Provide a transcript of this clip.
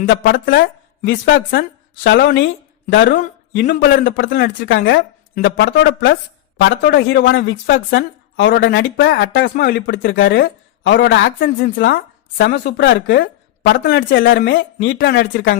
இந்த படத்துல விஸ்வாக்சன், ஷலோனி, தருண் இன்னும் பலர் இந்த படத்துல நடிச்சிருக்காங்க. இந்த படத்தோட பிளஸ் படத்தோட ஹீரோவான விஸ்வாக்சன் அவரோட நடிப்பை அட்டகாசமா வெளிப்படுத்திருக்காரு. அவரோட ஆக்ஷன் சீன்ஸ்லாம் செம சூப்பரா இருக்கு. படத்துல நடிச்ச எல்லாருமே நீட்டா நடிச்சிருக்காங்க.